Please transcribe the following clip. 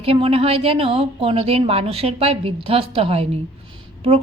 দেখে মনে হয় যেন কোনোদিন মানুষের পায়ে বিধ্বস্ত হয়নি।